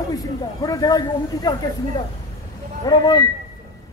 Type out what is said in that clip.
하고 있습니다. 그래서 제가 옮기지 않겠습니다. 여러분.